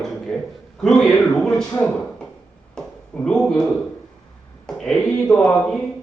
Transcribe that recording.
줄게. 그리고 얘를 로그를 취하는 거야. 그럼 로그 a 더하기.